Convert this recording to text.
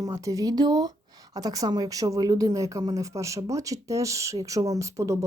Знімати відео. А так само, якщо ви людина, яка мене вперше бачить, теж, якщо вам сподобалося.